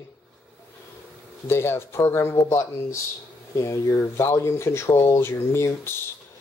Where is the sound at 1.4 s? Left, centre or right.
Left.